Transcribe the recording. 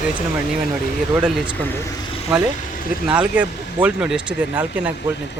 ಯೋಚನೆ ಮಾಡಿ ನೀವೇ ನೋಡಿ, ಈ ರೋಡಲ್ಲಿ ಇಚ್ಕೊಂಡು ಆಮೇಲೆ ಇದಕ್ಕೆ ನಾಲ್ಕೇ ಬೋಲ್ಟ್ ನೋಡಿ ಎಷ್ಟಿದೆ, ನಾಲ್ಕೇ ನಾಲ್ಕು ಬೋಲ್ಟ್ ನಿಂತ್ಕೊಂಡು.